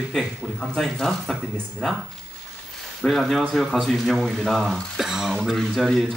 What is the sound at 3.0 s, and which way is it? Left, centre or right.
Speech, centre.